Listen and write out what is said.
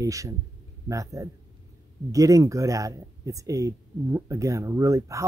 Method. Getting good at it. It's again, a really powerful.